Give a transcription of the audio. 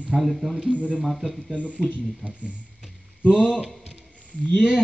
खा लेता हूँ, लेकिन मेरे माता पिता लोग कुछ नहीं खाते हैं। तो ये।